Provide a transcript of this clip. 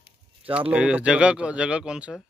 4 लोगों का जगह कौन सा है?